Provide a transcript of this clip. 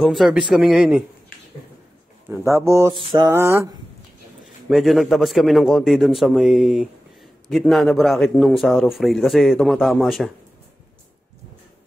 Home service kami ngayon eh. Tapos sa medyo nagtabas kami ng konti dun sa may gitna na bracket nung sa roof rail kasi tumatama siya.